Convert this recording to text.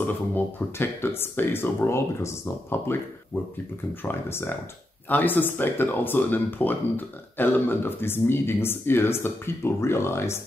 Sort of a more protected space overall because it's not public, where people can try this out. I suspect that also an important element of these meetings is that people realize